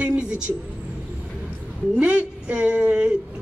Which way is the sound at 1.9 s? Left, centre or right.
Centre.